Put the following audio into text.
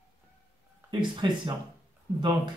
Expression. Donc.